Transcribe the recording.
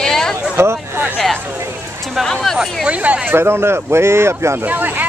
Huh? Where you at? Straight on up, way up yonder.